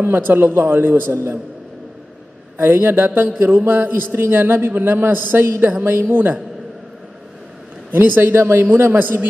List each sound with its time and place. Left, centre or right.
0.0 s a man's voice: right
1.1 s a man's voice: right
2.5 s a man's voice: right
7.9 s a man's voice: right